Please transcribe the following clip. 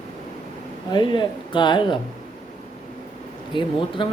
അതിന് കാരണം ഈ മൂത്രം.